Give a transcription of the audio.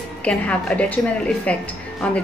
Can have a detrimental effect on the